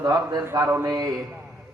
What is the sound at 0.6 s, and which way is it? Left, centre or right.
Speech, right.